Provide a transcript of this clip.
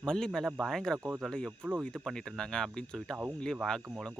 மல்லி மேல பயங்கர கோவத்தால எவ்வளோ இது பண்ணிட்டு இருந்தாங்க அப்படின்னு சொல்லிட்டு அவங்களே வாக்குமூலம்.